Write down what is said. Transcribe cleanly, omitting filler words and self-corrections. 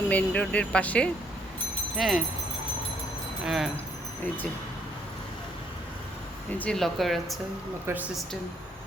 Main রোডের পাশে। হ্যাঁ হ্যাঁ, এই যে লকার আছে, লকার সিস্টেম।